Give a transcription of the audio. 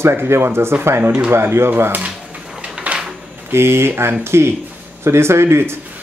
Likely they want us to find out the value of A and K. So this is how you do it.